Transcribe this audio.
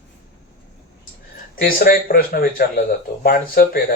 तिसरा एक प्रश्न विचारला जातो, माणसं पेरायला.